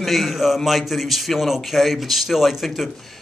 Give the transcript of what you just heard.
Me, Mike, that he was feeling okay, but still, I think the